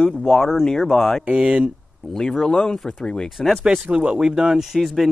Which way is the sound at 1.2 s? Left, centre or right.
Right.